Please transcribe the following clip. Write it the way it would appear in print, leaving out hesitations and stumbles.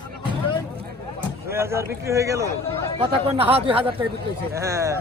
2000 বিক্রি হয়ে গেল। কথা কন না, হ্যাঁ, 2000 টাকা বিক্রি হয়েছে। হ্যাঁ।